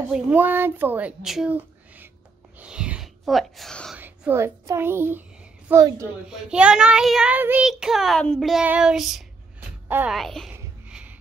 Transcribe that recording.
1, 4, 2, 4, 4, 5, 4. Here now, here we come, Blues. All right.